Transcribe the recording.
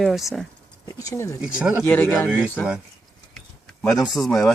İçine dökülüyor. İçine dökülür Yere yani büyük gelmiyorsa. ihtimal. Madem sızmaya.